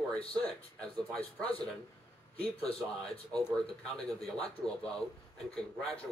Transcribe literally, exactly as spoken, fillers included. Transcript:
sixth, as the vice president, he presides over the counting of the electoral vote and congratulates.